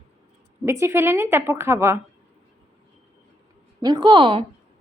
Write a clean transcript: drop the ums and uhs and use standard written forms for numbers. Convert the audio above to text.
বেশি ফেলে নি, তারপর খাবা। মিল্কো।